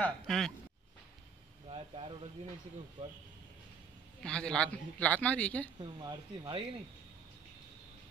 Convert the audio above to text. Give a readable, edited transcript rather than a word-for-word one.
गाय पैर उड़क दी ना इसी के ऊपर। वहाँ से लात लात मारी है क्या? मारती मारेगी नहीं।